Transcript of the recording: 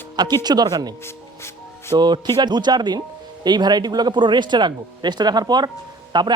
আর কিচ্ছু দরকার নেই। তো ঠিক আছে, 2-4 দিন এই ভ্যারাইটিগুলোকে পুরো রেস্টে রাখবো। রেস্টে রাখার পর তারপরে।